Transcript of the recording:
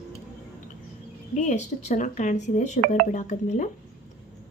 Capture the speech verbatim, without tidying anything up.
ನೋಡಿ, ಎಷ್ಟು ಚೆನ್ನಾಗಿ ಕಾಣಿಸಿದೆ ಶುಗರ್ ಬೀಡ್ ಹಾಕಿದ್ಮೇಲೆ.